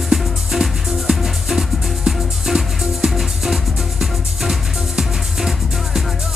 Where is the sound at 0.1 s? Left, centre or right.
Centre.